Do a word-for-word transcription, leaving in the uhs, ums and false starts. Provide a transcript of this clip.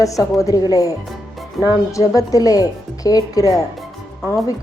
சகோதரிகளே, நாம் ஜெபத்திலே கேட்கிற ஆவி.